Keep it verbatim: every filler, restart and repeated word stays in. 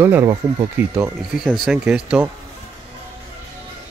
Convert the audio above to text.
Dólar bajó un poquito y fíjense en que esto.